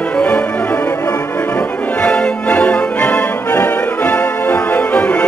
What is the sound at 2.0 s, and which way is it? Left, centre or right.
Music, centre.